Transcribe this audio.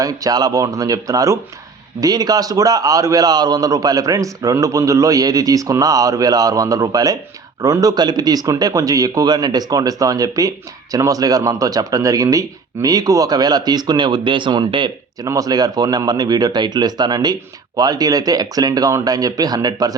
చాలా బాగుంటుందని చెప్తున్నారు. దీని కాస్ట్ కూడా 6,600 రూపాయలే ఫ్రెండ్స్. రెండు పుంజుల్లో ఏది తీసుకున్నా 6,600 రూపాయలే. రెండు కలిపి తీసుకుంటే కొంచెం ఎక్కువగానే డిస్కౌంట్ ఇస్తామని చెప్పి చిన్న ముసలి గారు మనతో చెప్పడం జరిగింది. మీకు ఒకవేళ తీసుకునే ఉద్దేశం ఉంటే చిన్న ముసలి గారి ఫోన్ నెంబర్ని వీడియో టైటిల్ ఇస్తానండి. క్వాలిటీలు అయితే ఎక్సలెంట్గా ఉంటాయని చెప్పి 100%.